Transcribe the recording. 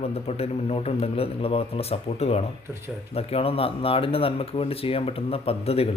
ബന്ധപ്പെട്ട് മുന്നോട്ടുണ്ടെങ്കിൽ നിങ്ങളുടെ ഭാഗത്തുള്ള സപ്പോർട്ട് വേണം. തീർച്ചയായിട്ടും. ഇതൊക്കെയാണ് നാടിന്റെ നന്മയ്ക്ക് വേണ്ടി ചെയ്യാൻ പറ്റുന്ന പദ്ധതികൾ.